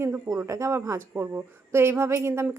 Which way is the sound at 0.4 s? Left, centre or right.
Right.